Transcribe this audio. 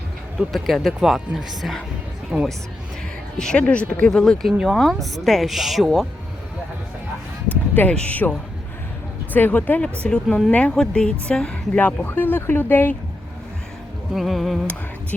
Тут таке адекватне все. Ось. І ще дуже такий великий нюанс, те, що цей готель абсолютно не годиться для похилих людей. Ті,